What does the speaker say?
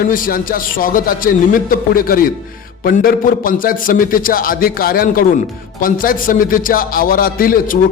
फडणवीस यांच्या स्वागताचे निमित्त पुढे करीत पंढरपूर पंचायत समितीच्या अधिकाऱ्यांकडून पंचायत समितीच्या आवारातीलच.